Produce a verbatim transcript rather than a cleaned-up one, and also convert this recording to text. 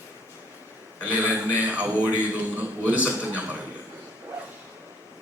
അല്ലെങ്കിൽ എന്നെ അവോയ്ഡ് ചെയ്തു എന്ന് ഒരു സ്ഥലത്തും ഞാൻ പറയില്ല.